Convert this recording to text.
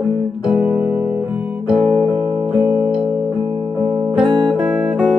(no speech)